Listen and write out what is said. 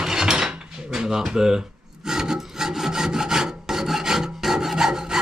Get rid of that there.